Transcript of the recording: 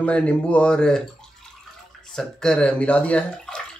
मैंने नींबू और शक्कर मिला दिया है।